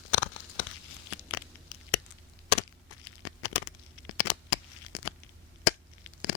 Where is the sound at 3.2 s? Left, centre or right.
Left.